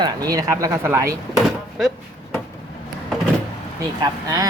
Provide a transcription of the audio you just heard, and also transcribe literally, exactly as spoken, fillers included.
ณะนี้นะครับ แล้วก็สไลด์ ปึ๊บ นี่ครับอ่า